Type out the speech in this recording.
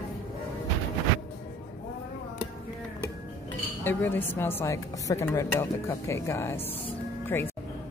It really smells like a freaking red velvet cupcake, guys. Crazy.